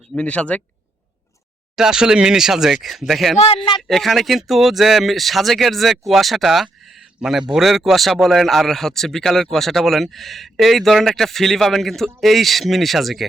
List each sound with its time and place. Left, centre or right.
0.2 s speech: left
1.7 s speech: centre